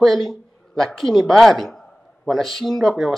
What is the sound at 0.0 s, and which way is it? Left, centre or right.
Speech, centre.